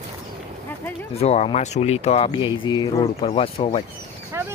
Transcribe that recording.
જો અમાર સુલી તો આ બે રોડ ઉપર વસો વચ.